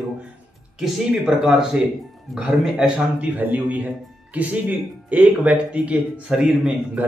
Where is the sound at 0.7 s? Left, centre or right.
Centre.